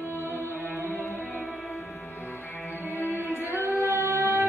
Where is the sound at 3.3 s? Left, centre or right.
Right.